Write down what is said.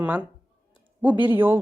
Bu bir yol.